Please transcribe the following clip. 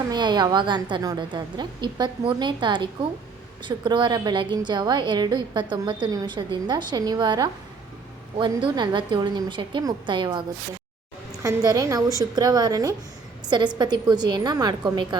ಸಮಯ ಯಾವಾಗ ಅಂತ ನೋಡೋದಾದರೆ, 23ನೇ ತಾರೀಕು ಶುಕ್ರವಾರ ಬೆಳಗಿನ ಜಾವ 2:29 ನಿಮಿಷದಿಂದ ಶನಿವಾರ 1:47 ನಿಮಿಷಕ್ಕೆ ಮುಕ್ತಾಯವಾಗುತ್ತೆ. ಅಂದರೆ ನಾವು ಶುಕ್ರವಾರನೇ ಸರಸ್ವತಿ ಪೂಜೆಯನ್ನು ಮಾಡ್ಕೊಬೇಕಾಗುತ್ತೆ.